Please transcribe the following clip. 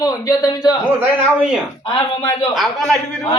ઊંઘ્યો તમે જો. હું જઈને આવું અહીંયા. હા મામા જો. આવતો ના, શું કીધું?